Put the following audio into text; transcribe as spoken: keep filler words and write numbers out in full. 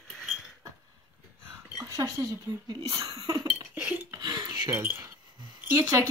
Oh, Shashta please. Shell. Io c'è.